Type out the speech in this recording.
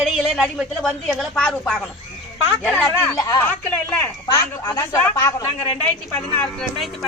இடையில நடிமத்துல வந்து எங்களை பார்வை பார்க்கணும். பாக்கல. எல்லாத்தையும் இல்ல. பாக்கல இல்ல. நாங்க புதுசா அதான் சொல்றேன், பார்க்கணும். நாங்க 2016 2010.